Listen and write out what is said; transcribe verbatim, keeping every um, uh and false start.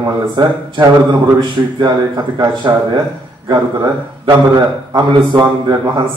ලෙස ජයවර්ධනපුර විශ්වවිද්‍යාලයේ කථිකාචාර්ය ගරුතර දඹර අමල ස්වාමීන් වහන්සේ.